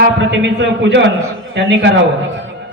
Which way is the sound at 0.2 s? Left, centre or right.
Right.